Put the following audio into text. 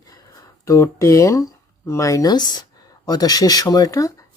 তো 10 মাইনাস, অর্থাৎ শেষ সময়টা।